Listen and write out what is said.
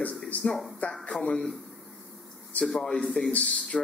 It's not that common to buy things straight.